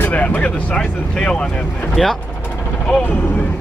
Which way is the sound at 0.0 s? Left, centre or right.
Left.